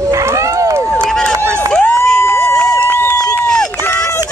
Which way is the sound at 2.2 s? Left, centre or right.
Left.